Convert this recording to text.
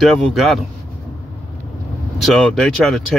Devil got them. So they try to